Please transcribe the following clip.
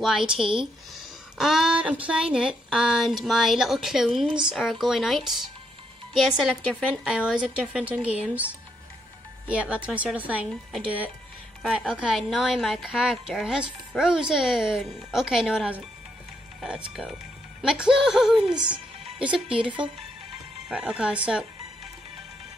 YT. And I'm playing it, and my little clones are going out. Yes, I look different. I always look different in games. Yeah, that's my sort of thing. I do it. Right, okay, now my character has frozen. Okay, no it hasn't. Let's go. My clones! They're so beautiful. Right, okay, so.